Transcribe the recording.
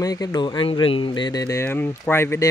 Mấy cái đồ ăn rừng để quay video.